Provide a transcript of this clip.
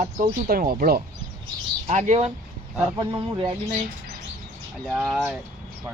વાત કહું છું, તમે હોભળો આગેવાન, સરપંચનું હું રેડી નહીં. અલ્યા. પણ.